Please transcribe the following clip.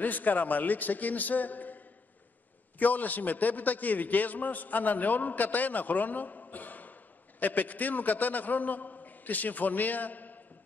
Καραμανλή ξεκίνησε και όλες οι μετέπειτα και οι δικές μας ανανεώνουν κατά ένα χρόνο, επεκτείνουν κατά ένα χρόνο τη συμφωνία.